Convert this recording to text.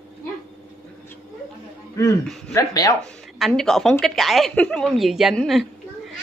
Ừ, rất béo. Anh có phong cách cái bông dữ danh.